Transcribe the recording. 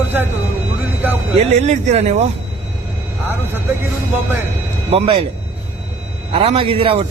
ವರ್ಷ ಆಯ್ತು ದುಡಿಲಿಕ್ಕೆ ಆಗುದಿಲ್ಲ. ಎಲ್ಲಿರ್ತೀರಾ ನೀವು? ನಾನು ಸದ್ಯಕ್ಕೆ ಇರುವುದು ಬೊಂಬೆಯಲ್ಲಿ. ಬೊಂಬೈಲಿ ಆರಾಮಾಗಿದ್ದೀರಾ ಒಟ್ಟು?